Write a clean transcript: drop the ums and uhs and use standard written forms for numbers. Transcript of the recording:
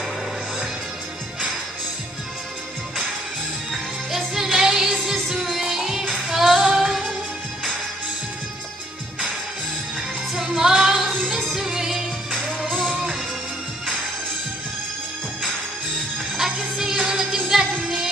Yesterday's history, oh. Tomorrow's a mystery, ooh. I can see you looking back at me.